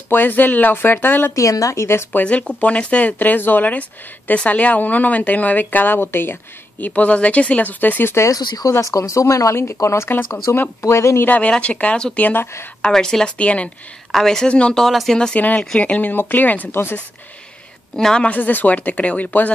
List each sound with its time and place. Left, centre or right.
0.1 s speech: left
1.3 s speech: left
2.1 s speech: centre
6.8 s speech: left
8.3 s speech: left
8.8 s speech: left
11.2 s speech: centre
12.8 s speech: centre
15.8 s speech: left
17.9 s speech: centre
18.2 s speech: left